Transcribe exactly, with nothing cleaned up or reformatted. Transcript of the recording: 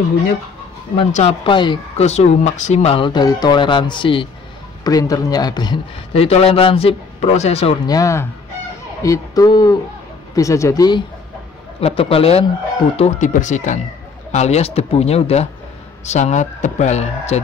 Suhunya mencapai ke suhu maksimal dari toleransi printernya, eh, dari toleransi prosesornya, itu bisa jadi laptop kalian butuh dibersihkan, alias debunya udah sangat tebal. Jadi